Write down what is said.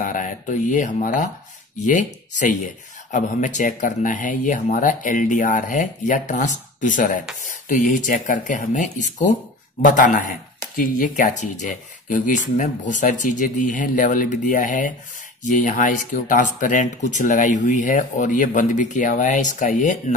रहा है, तो ये हमारा ये सही है। अब हमें चेक करना है ये हमारा LDR है या ट्रांसड्यूसर है, तो यही चेक करके हमें इसको बताना है कि ये क्या चीज है, क्योंकि इसमें बहुत सारी चीजें दी हैं, लेवल भी दिया है, ये यहाँ इसके ट्रांसपेरेंट कुछ लगाई हुई है और ये बंद भी किया हुआ है, इसका ये।